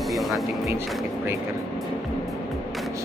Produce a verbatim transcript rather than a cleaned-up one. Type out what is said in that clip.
Ito yung ating main circuit breaker.